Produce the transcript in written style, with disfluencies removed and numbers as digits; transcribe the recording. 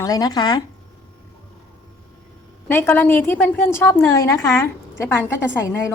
เลยนะคะ ในกรณีที่เพื่อนๆชอบเนยนะคะ เจ๊ปานก็จะใส่เนย